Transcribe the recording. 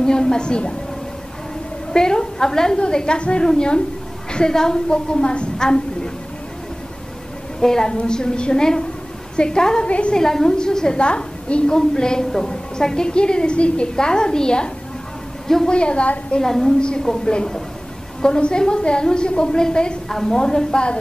Reunión masiva. Pero hablando de casa de reunión, se da un poco más amplio el anuncio misionero. Cada vez el anuncio se da incompleto. O sea, ¿qué quiere decir? Que cada día yo voy a dar el anuncio completo. Conocemos el anuncio completo es amor del Padre.